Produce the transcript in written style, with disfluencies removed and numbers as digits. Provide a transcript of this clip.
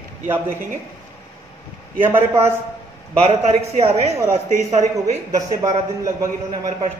ये आप देखेंगे, ये हमारे पास 12 तारीख से आ रहे हैं और आज 23 तारीख हो गई, 10 से 12 दिन लगभग इन्होंने हमारे पास।